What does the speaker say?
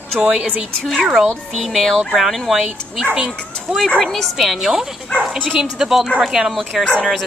Joy is a 2-year-old female brown and white, we think toy Brittany Spaniel, and she came to the Baldwin Park Animal Care Center as a